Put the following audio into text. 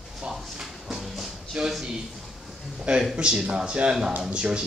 哇，休息。哎，不行啊，现在哪能休息？